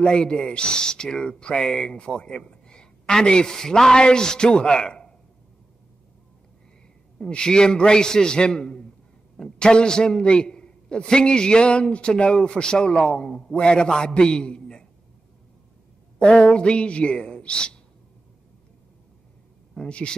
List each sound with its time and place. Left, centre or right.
0.0 s a man's voice: centre
7.2 s a man's voice: centre
16.2 s speech: left
19.9 s speech: left